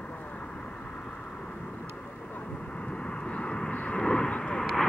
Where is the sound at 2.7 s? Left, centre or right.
Centre.